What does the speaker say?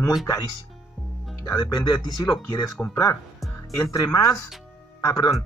Muy carísimo. Ya depende de ti si lo quieres comprar. Entre más, ah, perdón.